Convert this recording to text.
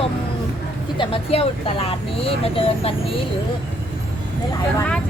มที่จะมาเที่ยวตลาดนี้มาเดินวันนี้หรือ ในหลายวัน